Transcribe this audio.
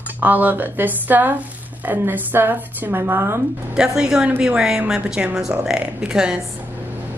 All of this stuff and this stuff to my mom. Definitely going to be wearing my pajamas all day because